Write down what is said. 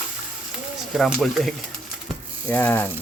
Scrambled egg. Yan.